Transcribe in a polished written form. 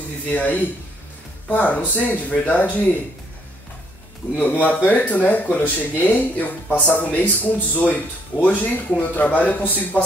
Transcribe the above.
Viver aí? Pá, não sei, de verdade, no aperto, né? Quando eu cheguei, eu passava o mês com 18. Hoje, com o meu trabalho, eu consigo passar.